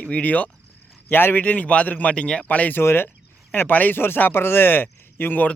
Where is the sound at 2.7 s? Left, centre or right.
Left.